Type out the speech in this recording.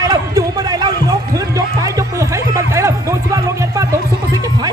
แล้วอยู่ไม่ได้แล้วยกขึ้นยกไปยกมือให้กำลังใจแล้วโดยที่ว่าโรงเรียนบ้านดงสุภสิงห์จะพาย